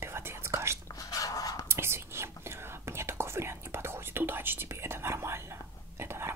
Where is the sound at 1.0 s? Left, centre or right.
Left.